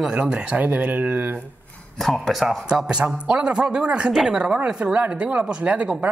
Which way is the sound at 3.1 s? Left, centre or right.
Centre.